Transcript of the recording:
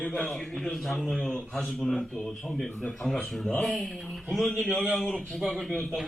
제가 이런 장르 가수분은 또 처음 뵙는데 반갑습니다. 네. 부모님 영향으로 국악을 배웠다고.